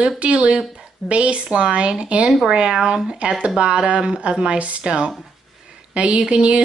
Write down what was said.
Loopdeloop baseline in brown at the bottom of my stone. Now you can use